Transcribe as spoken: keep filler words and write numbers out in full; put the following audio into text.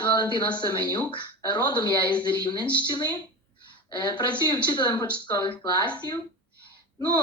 Валентина Семенюк, родом я із Рівненщини, е, працюю вчителем початкових класів. Ну,